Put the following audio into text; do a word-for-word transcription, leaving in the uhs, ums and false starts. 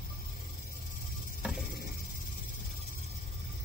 (no speech)